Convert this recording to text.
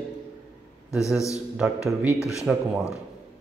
This is Dr. V. Krishnakumar.